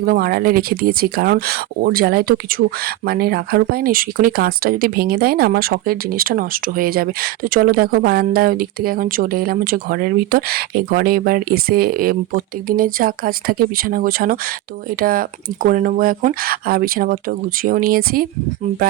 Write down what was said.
একদম আড়ালে রেখে দিয়েছি, কারণ ওর জ্বালায় তো কিছু মানে রাখার উপায় নেই। সেখানে কাঁচটা যদি ভেঙে দেয় না, আমার শখের জিনিসটা নষ্ট হয়ে যাবে। তো চলো দেখো বারান্দায় ওই দিক থেকে এখন চলে এলাম হচ্ছে ঘরের ভিতর। এই ঘরে এবার এসে প্রত্যেক দিনের যা কাজ থাকে বিছানা গোছানো, তো এটা করে নেবো এখন। আর বিছানাপত্র গুছিয়েও নিয়েছি প্রায়।